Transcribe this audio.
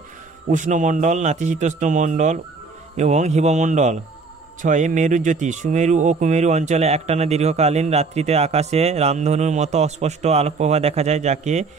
উষ্ণমণ্ডল, নাতিশীতোষ্ণ মণ্ডল এবং হিমমণ্ডল। 6. মেরুজ্যোতি। সুমেরু ও কুমেরু অঞ্চলে একটানা দীর্ঘকালীন রাত্রিতে আকাশে রামধনুর মতো অস্পষ্ট আলোকপ্রভা দেখা যায়, যাকে